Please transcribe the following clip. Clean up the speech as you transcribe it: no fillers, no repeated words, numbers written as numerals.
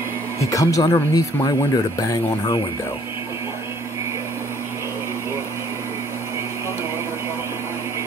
He comes underneath my window to bang on her window.